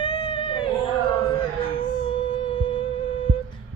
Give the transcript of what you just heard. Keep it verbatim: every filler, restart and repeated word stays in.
There you go, yeah.